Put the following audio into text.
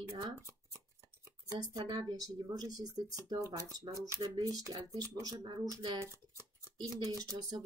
Zastanawia się, nie może się zdecydować, ma różne myśli, ale też może ma różne inne jeszcze osoby.